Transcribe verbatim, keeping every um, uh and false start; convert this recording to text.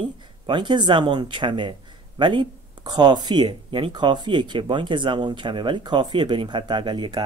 با اینکه زمان کمه ولی کافیه، یعنی کافیه که با اینکه زمان کمه ولی کافیه بریم حداقل یه.